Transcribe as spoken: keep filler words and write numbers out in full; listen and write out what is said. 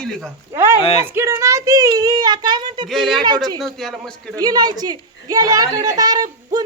मस्किड नाही ती ही काय म्हणते ती? गेल्या आठवड्यात इलायची. नव्हती याला मस्किड. इलायची गेल्या आठवड्यात अरे.